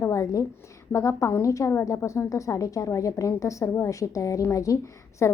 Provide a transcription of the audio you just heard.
वाजले. बघा, 3:45 वाजल्यापासून तर 4:30 वाजेपर्यंत सर्व अशी तयारी माझी सर्व.